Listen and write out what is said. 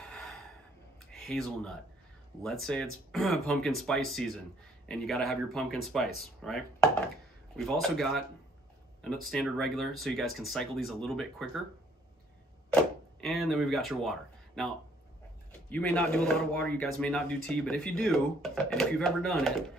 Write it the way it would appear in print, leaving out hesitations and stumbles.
Hazelnut. Let's say it's pumpkin spice season and you gotta have your pumpkin spice, right? We've also got a standard regular so you guys can cycle these a little bit quicker. And then we've got your water. Now, you may not do a lot of water, you guys may not do tea, but if you do, and if you've ever done it,